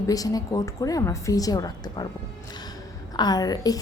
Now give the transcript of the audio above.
বেসনে coat করে আমরা ফ্রিজেও রাখতে পারবো। আর।